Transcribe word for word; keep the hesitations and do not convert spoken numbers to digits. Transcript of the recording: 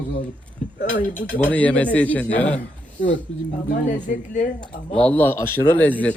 Lazım. Ay, bu Bunu yemesi için diyor. Evet, bizim Ama lezzetli ama. Vallahi aşırı lezzetli.